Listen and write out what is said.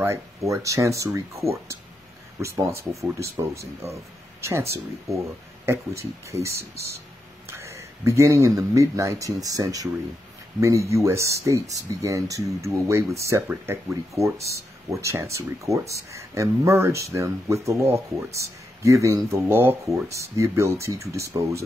Right, or a chancery court responsible for disposing of chancery or equity cases. Beginning in the mid-19th century, many U.S. states began to do away with separate equity courts or chancery courts and merge them with the law courts, giving the law courts the ability to dispose